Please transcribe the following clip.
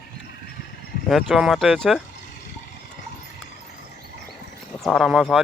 વેચવા માટે છે. સારામાં સારી.